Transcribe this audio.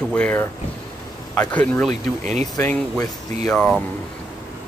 To where I couldn't really do anything with the